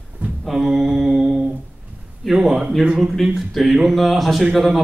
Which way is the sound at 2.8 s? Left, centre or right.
Centre.